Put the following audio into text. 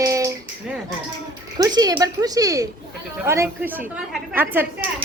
খুশি, এবার খুশি, অনেক খুশি। আচ্ছা।